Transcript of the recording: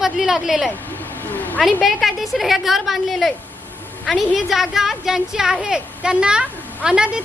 बदली लागलेलं आहे आणि बेकायदेशीर हे घर बांधलेलं आहे आणि ही जागा ज्यांची आहे त्यांना अनधिकृत.